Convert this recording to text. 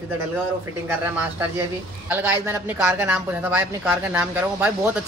डल गया और वो फिटिंग कर रहे हैं मास्टर जी अभी। कल गाइस मैंने अपनी कार का नाम पूछा था भाई, अपनी कार का नाम करूँगा भाई, बहुत।